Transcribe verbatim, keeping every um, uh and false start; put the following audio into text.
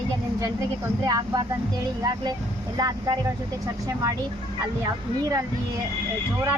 ಅಲ್ಲಿನ ಜನರಿಗೆ ತೊಂದರೆ ಆಗಬಾರ್ದು ಅಂತೇಳಿ ಈಗಾಗಲೇ ಎಲ್ಲ ಅಧಿಕಾರಿಗಳ ಜೊತೆ ಚರ್ಚೆ ಮಾಡಿ ಅಲ್ಲಿ ನೀರಲ್ಲಿ ಜೋರಾದ.